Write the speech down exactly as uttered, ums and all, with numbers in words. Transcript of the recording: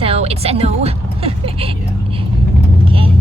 So it's a no. Yeah. Okay.